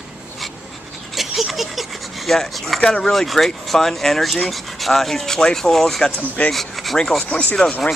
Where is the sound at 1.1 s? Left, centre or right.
Centre.